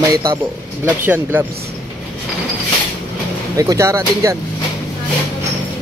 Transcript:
May tabo. Gloves yan, gloves. May kutsara din dyan.